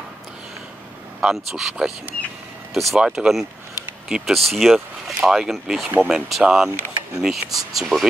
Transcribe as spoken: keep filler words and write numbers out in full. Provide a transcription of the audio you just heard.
anzusprechen. Des Weiteren gibt es hier eigentlich momentan nichts zu berichten.